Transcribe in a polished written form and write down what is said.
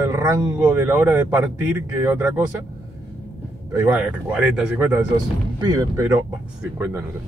Del rango de la hora de partir que otra cosa. Igual, que 40, 50, sos un pibe, pero 50 no sé.